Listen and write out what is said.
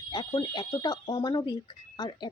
এখন এতটা অমানবিক আর।